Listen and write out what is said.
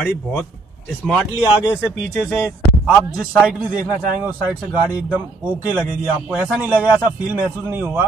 गाड़ी बहुत स्मार्टली आगे से पीछे से आप जिस साइड भी देखना चाहेंगे उस साइड से गाड़ी एकदम ओके लगेगी आपको, ऐसा नहीं लगेगा, ऐसा फील महसूस नहीं होगा।